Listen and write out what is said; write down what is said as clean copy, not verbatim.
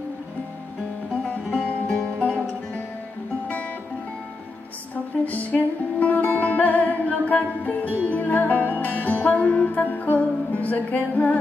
Sto crescendo in un bello cardile, quanta cosa che.